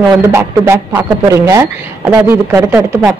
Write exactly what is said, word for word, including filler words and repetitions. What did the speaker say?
வந்து back to back பார்க்க போகிறீங்க. அதாவது இதுக்கு அடுத்து அடுத்து பார்க்க.